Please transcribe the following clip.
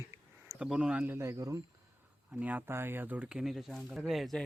आता बनवून आणलेलं आहे घरून आणि आता या दोडक्याने त्याच्या अंगाला सगळ्या ह्याच्या.